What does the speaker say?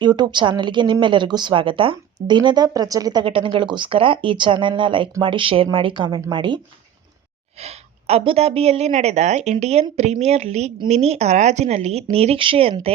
YouTube ಚಾನಲ್ಗೆ ನಿಮ್ಮೆಲ್ಲರಿಗೂ ಸ್ವಾಗತ. ದಿನದ ಪ್ರಚಲಿತ ಘಟನೆಗಳಿಗೋಸ್ಕರ ಈ ಚಾನೆಲ್ನ ಲೈಕ್ ಮಾಡಿ, ಶೇರ್ ಮಾಡಿ, ಕಾಮೆಂಟ್ ಮಾಡಿ. ಅಬುಧಾಬಿಯಲ್ಲಿ ನಡೆದ Indian premier league mini ಹರಾಜಿನಲ್ಲಿ ನಿರೀಕ್ಷೆಯಂತೆ.